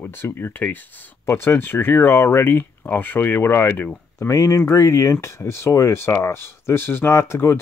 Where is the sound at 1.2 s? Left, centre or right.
Left.